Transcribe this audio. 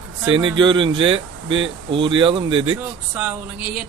Seni görünce bir uğrayalım dedik. Çok sağ olun. İyi.